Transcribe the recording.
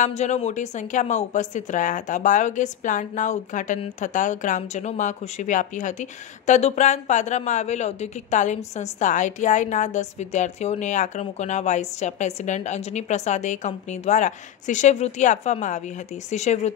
ગ્રામજનો મોટી સંખ્યામાં ઉપસ્થિત રહ્યા હતા. બાયોગેસ પ્લાન્ટના ઉદ્ઘાટન થતાં ગ્રામજનોમાં ખુશી વ્યાપી હતી. તદુપરાંત પાદરામાં આવેલ ઔદ્યોગિક તાલીમ સંસ્થા આઈટીઆઈના 10 વિદ્યાર્થીઓને આક્રમકોના વાઇસ પ્રેસિડેન્ટ અંજની પ્રસાદે કંપની દ્વારા શિષ્યવૃત્તિ આપવામાં આવી હતી. શિષ્યવૃત્તિ.